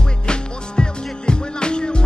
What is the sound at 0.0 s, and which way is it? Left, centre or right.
Music, left.